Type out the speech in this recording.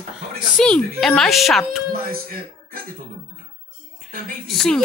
Sim, é mais chato. Mas, cadê todo mundo? Sim.